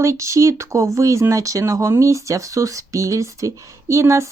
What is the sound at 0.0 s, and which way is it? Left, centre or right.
Speech, right.